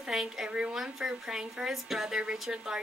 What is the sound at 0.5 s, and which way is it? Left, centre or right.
Speech, right.